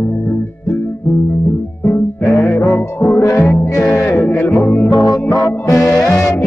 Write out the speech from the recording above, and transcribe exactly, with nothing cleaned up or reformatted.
Pero juré que en el mundo no te.